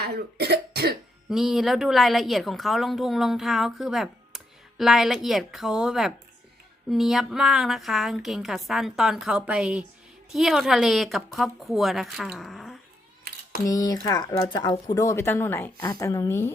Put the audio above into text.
นี่แล้วดูรายละเอียดของเขารองทงรองเท้าคือแบบ รายละเอียดเขาแบบ เนียบมากนะคะกางเกงขาสั้นตอนเขาไปเที่ยวทะเลกับครอบครัวนะคะ นี่ค่ะ เราจะเอาคูโดไปตั้งตรงไหนอ่ะตั้งตรงนี้